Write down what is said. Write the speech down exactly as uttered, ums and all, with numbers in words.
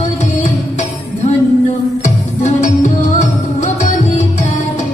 রে ধন্য ধন্য বলি তারে।